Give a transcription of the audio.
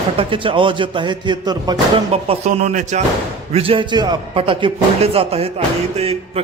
फटाक्याचे आवाज येत आहेत, हे तर बजरंग बाप्पा सोनवण्याच्या विजयाचे फटाके फोडले जात आहेत आणि इथे एक.